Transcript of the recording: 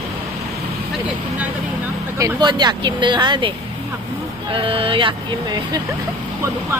ถ้าเกดกินได้ก็ดีเนาะแต่ก็ เห็นบนอยากกินเนื้อนี่ อยากมาก เอออยากกินเลย ควรทุกวัน